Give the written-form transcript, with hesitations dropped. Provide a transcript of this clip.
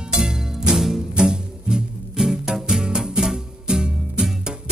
(no speech)